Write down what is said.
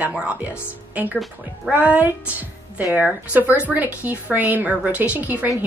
That more obvious. Anchor point right there. So first we're gonna keyframe or rotation keyframe.